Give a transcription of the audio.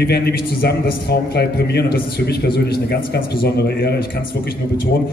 Wir werden nämlich zusammen das Traumkleid prämieren und das ist für mich persönlich eine ganz, ganz besondere Ehre. Ich kann es wirklich nur betonen.